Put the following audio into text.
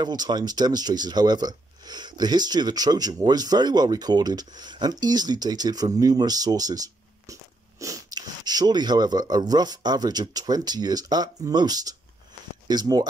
Several times demonstrated, however. The history of the Trojan War is very well recorded and easily dated from numerous sources. Surely, however, a rough average of 20 years at most is more